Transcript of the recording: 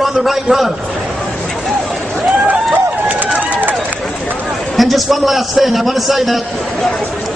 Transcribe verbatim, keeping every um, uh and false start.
On the right road. And just one last thing, I want to say that.